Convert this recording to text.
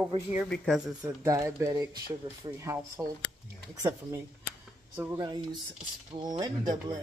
Over here because it's a diabetic, sugar-free household, except for me. So we're going to use Splenda Blend.